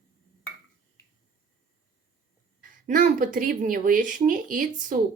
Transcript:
Нам потрібні вишні і цукор.